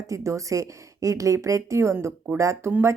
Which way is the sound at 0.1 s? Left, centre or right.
Right.